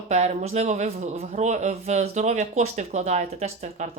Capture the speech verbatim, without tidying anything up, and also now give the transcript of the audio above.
Папери, можливо, ви в, в, гро- в здоров'я кошти вкладаєте, теж ця карта.